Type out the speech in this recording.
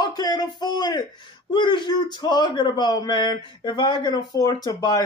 Can't afford it. What is you talking about, man? If I can afford to buy